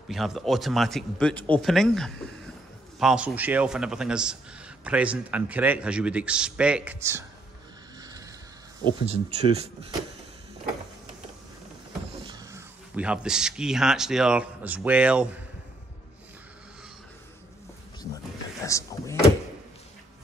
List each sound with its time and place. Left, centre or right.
0.1 s a man's voice: centre
9.0 s speech: right
12.3 s speech: centre
18.7 s speech: centre